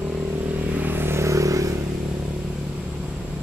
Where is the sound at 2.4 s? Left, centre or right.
Centre.